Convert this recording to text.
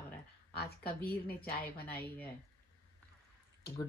हो रहा है। आज कबीर ने चाय बनाई है। गुड।